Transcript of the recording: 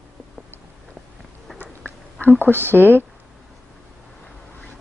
한 코씩.